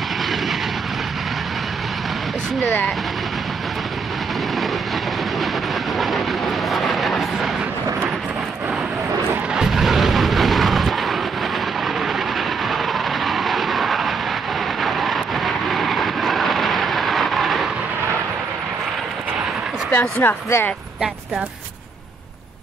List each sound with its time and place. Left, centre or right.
5.9 s vehicle: centre
9.5 s a sound: centre
12.4 s vehicle: centre
19.9 s speech: left